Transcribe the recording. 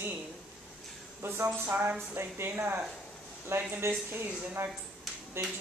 But sometimes, like, they not, like in this case, they're not, they.